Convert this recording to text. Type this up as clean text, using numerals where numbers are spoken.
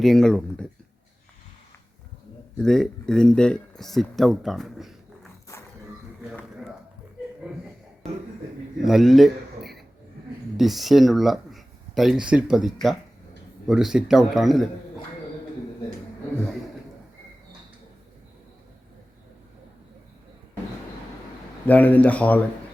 കാര്യങ്ങളുണ്ട്. ഇത് ഇതിന്റെ സിറ്റ് ഔട്ടാണ്. നല്ല ഡിസൈനുള്ള ടൈൽസിൽ പതിച്ച ഒരു സിറ്റ് ഔട്ടാണിത്. ഇതാണ് ഇതിന്റെ ഹാള്.